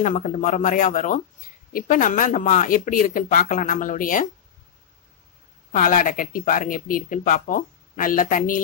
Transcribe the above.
நமக்கு அந்த முறை முறையாக வரும். இப்போ நம்ம அந்த எப்படி இருக்குன்னு பார்க்கலாம். நம்மளுடைய பாலாடை கட்டி பாருங்க எப்படி இருக்குன்னு பார்ப்போம். நல்லா தண்ணி.